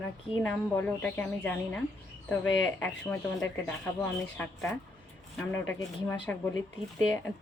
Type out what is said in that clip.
কি নাম বলো ওটাকে আমি জানি না, তবে একসময় তোমাদেরকে দেখাবো আমি শাকটা। আমরা ওটাকে ঘিমা শাক বলি, তিতে।